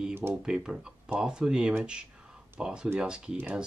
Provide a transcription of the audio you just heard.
Wallpaper, a path to the image, path to the ASCII, and